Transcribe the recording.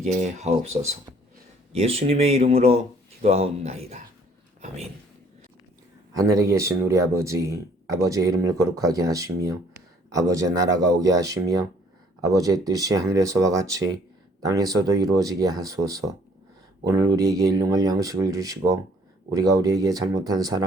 하옵소서. 예수님의 이름으로 기도하옵나이다. 아멘. 하늘에 계신 우리 아버지, 아버지의 이름을 거룩하게 하시며 아버지의 나라가 오게 하시며 아버지의 뜻이 하늘에서와 같이 땅에서도 이루어지게 하소서. 오늘 우리에게 일용할 양식을 주시고 우리가 우리에게 잘못한 사람